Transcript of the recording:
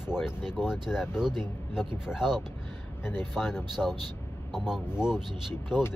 For it, and they go into that building looking for help, and they find themselves among wolves in sheep clothing.